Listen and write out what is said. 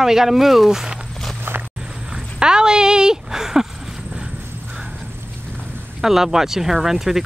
We got to move. Allie! I love watching her run through the